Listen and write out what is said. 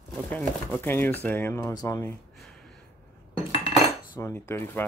What can you say? You know, it's only 35.